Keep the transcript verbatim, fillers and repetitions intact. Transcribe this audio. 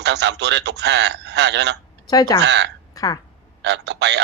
ทั้งสามตัวได้ตกห้าห้าใช่ไหมเนาะ ใช่จ้ะ ห้า ค่ะ อ่าต่อไป